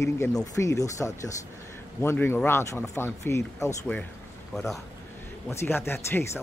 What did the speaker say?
He didn't get no feed, he'll start just wandering around trying to find feed elsewhere. But once he got that taste, that